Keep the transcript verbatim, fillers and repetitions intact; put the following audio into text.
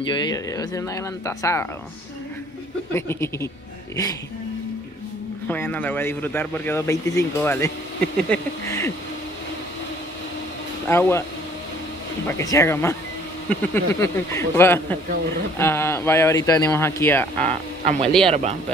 Yo voy a hacer una gran tazada, ¿no? Bueno, la voy a disfrutar porque dos veinticinco vale. Agua para que se haga más. Va. Ah, vaya, ahorita venimos aquí a, a, a moler, va.